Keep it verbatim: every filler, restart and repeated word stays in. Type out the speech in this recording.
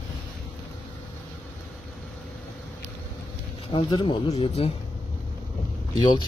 Kaldırım olur ya da bir yol.